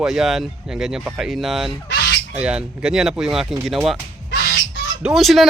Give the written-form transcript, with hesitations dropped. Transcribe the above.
Ayan, yung ganyan pakainan. Ayan, ganyan na po yung aking ginawa. Doon sila.